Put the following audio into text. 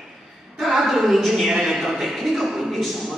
Tra l'altro è un ingegnere elettrotecnico, quindi insomma.